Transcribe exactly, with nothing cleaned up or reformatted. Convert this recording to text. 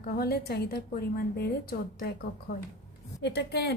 হলে চাহিদার পরিমাণ বেড়ে চোদ্দ একক হয়। এটাকে।